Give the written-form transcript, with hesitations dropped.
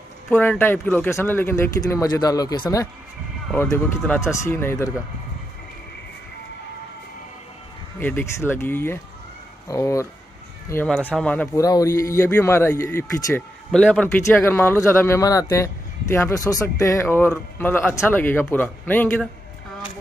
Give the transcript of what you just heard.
पुराने टाइप की लोकेशन है, लेकिन देख कितनी मज़ेदार लोकेशन है। और देखो कितना अच्छा सीन है इधर का। ये डिक्स लगी हुई है और ये हमारा सामान है पूरा। और ये भी हमारा ये पीछे, भले अपन पीछे अगर मान लो ज़्यादा मेहमान आते हैं तो यहाँ पे सो सकते हैं और मतलब अच्छा लगेगा पूरा। नहीं अंकिता? हाँ।